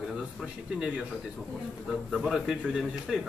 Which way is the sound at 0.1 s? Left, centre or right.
Centre.